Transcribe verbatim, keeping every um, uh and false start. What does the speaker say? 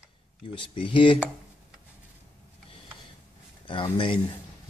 U S B here, our main.